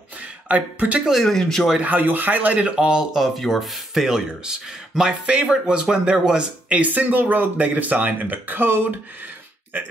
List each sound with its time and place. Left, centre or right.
0.5 s speech: right
1.2 s speech: centre
1.8 s speech: right
2.7 s speech: centre
3.2 s speech: centre
6.9 s speech: right